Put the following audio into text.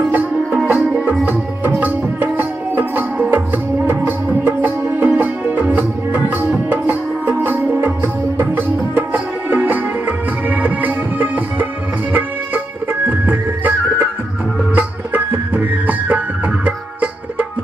(no speech)